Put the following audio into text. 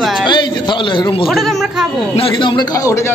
এই যে তাহলে এরকম বলতে ওটা তো আমরা খাবো। না, কিন্তু আমরা ওটাকে।